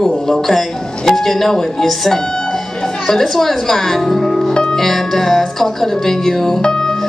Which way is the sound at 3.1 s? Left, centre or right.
Centre.